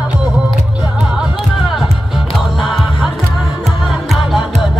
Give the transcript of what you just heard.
보자. 너나 하나 나나.